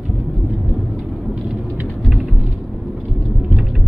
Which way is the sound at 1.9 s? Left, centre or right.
Centre.